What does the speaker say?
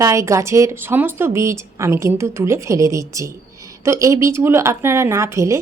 তাই গাছের সমস্ত বীজ আমি কিন্তু তুলে ফেলে দিচ্ছি। তো এই বীজগুলো আপনারা না ফেলে